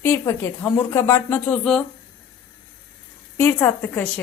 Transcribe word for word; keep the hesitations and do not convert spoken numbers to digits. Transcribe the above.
bir paket hamur kabartma tozu, bir tatlı kaşığı.